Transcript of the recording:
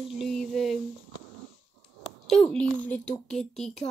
Leaving. Don't leave, little kitty cat.